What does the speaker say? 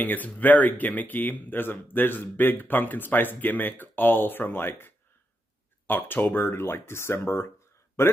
It's very gimmicky. There's a big pumpkin spice gimmick all from like October to like December. But